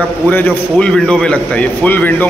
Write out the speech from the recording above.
पूरे जो full window में लगता है, ये फुल विंडो।